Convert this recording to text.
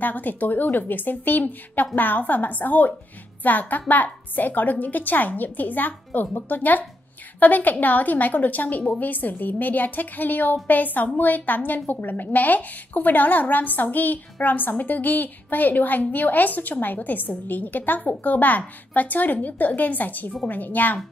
Ta có thể tối ưu được việc xem phim, đọc báo và mạng xã hội và các bạn sẽ có được những cái trải nghiệm thị giác ở mức tốt nhất. Và bên cạnh đó thì máy còn được trang bị bộ vi xử lý MediaTek Helio P60 8 nhân vô cùng là mạnh mẽ, cùng với đó là RAM 6GB, ROM 64GB và hệ điều hành VOS giúp cho máy có thể xử lý những cái tác vụ cơ bản và chơi được những tựa game giải trí vô cùng là nhẹ nhàng.